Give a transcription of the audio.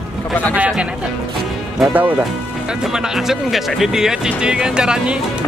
Kapan lagi? Nggak tahu dah. Kan teman Asep enggak jadi dia cici kan caranya.